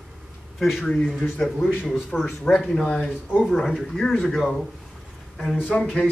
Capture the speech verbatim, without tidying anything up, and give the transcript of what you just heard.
Fishery-induced evolution was first recognized over a hundred years ago, and in some cases,